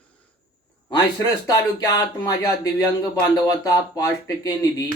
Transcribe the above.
माळशिरस तालुक्यात माझ्या दिव्यांग बांधवाचा 5% निधी.